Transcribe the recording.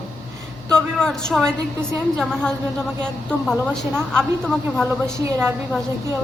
তো ভিউয়ার্স, সবাই দেখতেছেন যে আমার হাজবেন্ড আমাকে একদম ভালোবাসে না। আমি তোমাকে ভালোবাসি এর আরবি ভাষা কি?